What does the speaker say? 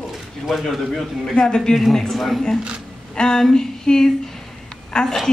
It was your debut in Mexico. Yeah, debut in Mexico, yeah. And he's asking.